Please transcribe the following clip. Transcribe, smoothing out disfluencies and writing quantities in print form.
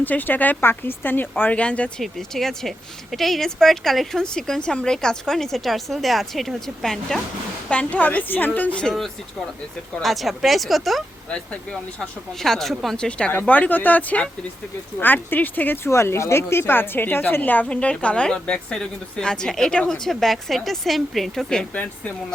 50 টাকায় Pakistani organza three piece, ঠিক আছে? এটা inspired collection, sequence আমরা এই কাজ করা, নিচে টার্সেল দেওয়া আছে। এটা হচ্ছে প্যান্টটা, প্যান্টটা হবে স্যান্টন সিল্ক। সেট করা। আচ্ছা, প্রাইস কত? প্রাইস থাকবে অনলি 750। 750 টাকা। বডি কত আছে? 38 থেকে 44। 38 থেকে 44, দেখতেই পাচ্ছে। এটা হচ্ছে lavender colour. Back সাইডেও কিন্তু সেম। আচ্ছা, এটা হচ্ছে ব্যাক সাইডটা same print, ওকে। Same pant, same.